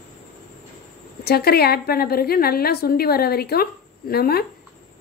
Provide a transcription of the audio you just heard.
சர்க்கரையை ஆட் பண்ண பிறகு நல்லா சுண்டி வர வரைக்கும் நம்ம